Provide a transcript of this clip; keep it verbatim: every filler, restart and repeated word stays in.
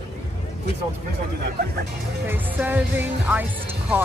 Please don't, please don't do that. They're serving iced coffee.